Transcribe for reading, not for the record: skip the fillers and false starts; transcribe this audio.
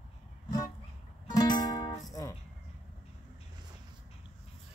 うん。